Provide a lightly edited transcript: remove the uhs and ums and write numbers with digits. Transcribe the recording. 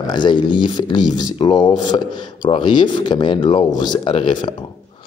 زي leaf leaves، loaf رغيف، كمان loaves أرغفة.